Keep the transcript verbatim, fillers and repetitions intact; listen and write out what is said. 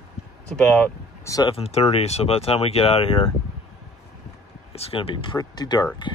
It's about seven thirty, so by the time we get out of here, it's gonna be pretty dark.